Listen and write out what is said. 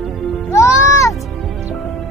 Rose.